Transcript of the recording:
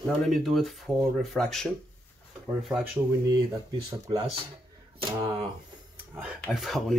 Now let me do it for refraction. For refraction, we need a piece of glass. I found